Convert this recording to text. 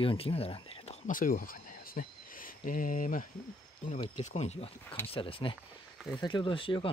4基が並んでいると、そういうお墓になりますね。稲葉一鉄公園に関してはですね、先ほど資料館